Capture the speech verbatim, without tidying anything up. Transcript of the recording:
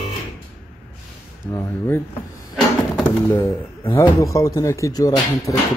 هاي وين هادو خاوتنا كي تجو رايحين تركب.